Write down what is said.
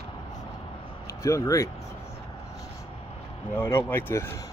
Feeling great. You know, I don't like to